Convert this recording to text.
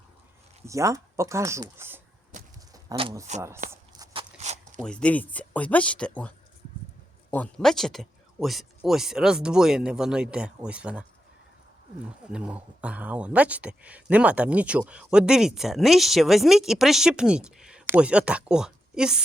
Я покажу. Ось. А ну ось зараз. Ось, дивіться, ось бачите? О. Он, бачите? Ось, ось роздвоєне воно йде. Ось вона. Ну, не можу. Ага, он, бачите? Нема там нічого. От дивіться, нижче візьміть і прищепніть. Ось, отак, о. І все.